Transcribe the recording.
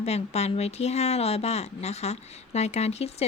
แบ่งปันไว้ที่ 500 บาทนะคะ รายการที่